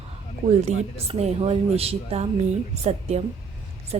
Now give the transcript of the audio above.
Kuldeep, Snehal, Nishita, मी, Satyam.